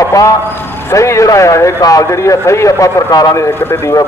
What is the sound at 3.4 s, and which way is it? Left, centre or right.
Speech, left.